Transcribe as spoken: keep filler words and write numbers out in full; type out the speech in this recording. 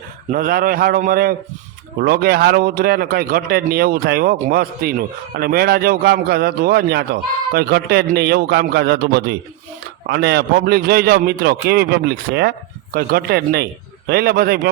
નજારો સારો મળે, વ્લોગે સારો ઉતરે ને કંઈ ઘટે જ નહીં એવું થાય હો, મસ્તીનું. અને મેળા જેવું કામકાજ હતું હો ત્યાં તો, કંઈ ઘટે જ નહીં એવું કામકાજ હતું બધું. અને પબ્લિક જોઈ જાઓ મિત્રો, કેવી પબ્લિક છે હે? કંઈ ઘટે જ નહીં. જોઈ લે બધા.